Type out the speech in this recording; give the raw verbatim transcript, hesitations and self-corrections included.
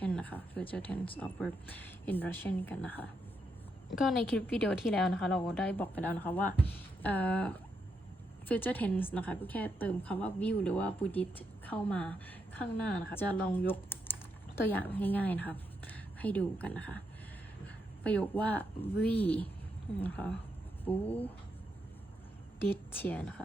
นะคะ future tense of verb in Russian กันนะคะ ก็ในคลิปวิดีโอที่แล้วนะคะ เราได้บอกไปแล้วนะคะว่าเอ่อ future tense นะคะ ก็แค่เติมคำว่า will หรือว่า будет เข้ามาข้างหน้านะคะ จะลองยกตัวอย่างง่ายๆนะคะ ให้ดูกันนะคะ ประโยคว่า вы นะคะ будете นะคะ